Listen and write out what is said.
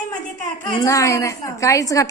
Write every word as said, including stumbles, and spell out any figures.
मध्ये काय काय? नाही नाही, काहीच घातलं.